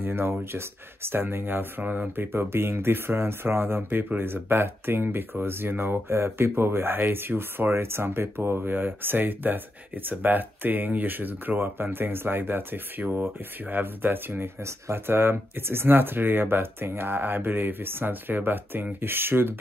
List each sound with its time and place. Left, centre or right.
0.0 s speech: right